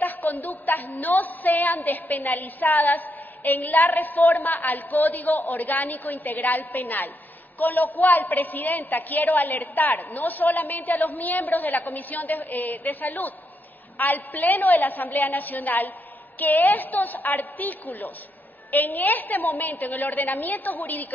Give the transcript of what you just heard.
Estas conductas no sean despenalizadas en la reforma al Código Orgánico Integral Penal. Con lo cual, Presidenta, quiero alertar no solamente a los miembros de la Comisión de Salud, al Pleno de la Asamblea Nacional, que estos artículos en este momento, en el ordenamiento jurídico,